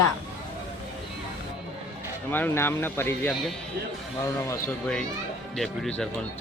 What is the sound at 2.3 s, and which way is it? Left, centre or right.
Speech, centre.